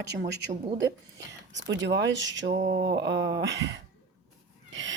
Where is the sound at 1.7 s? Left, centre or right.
Right.